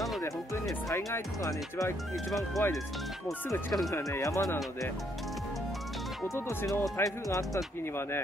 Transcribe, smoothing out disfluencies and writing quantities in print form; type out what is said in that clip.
なので本当にね、災害とかはね、一番一番怖いです。もうすぐ近くがね、山なので、一昨年の台風があった時にはね、